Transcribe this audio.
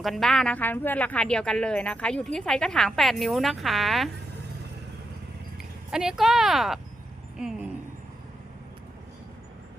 กันบ้างนะคะ เพื่อนราคาเดียวกันเลยนะคะ อยู่ที่ไซส์กระถาง8 นิ้วนะคะ อันนี้ก็